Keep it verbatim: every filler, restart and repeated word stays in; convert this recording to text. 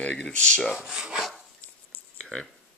Negative seven. Okay.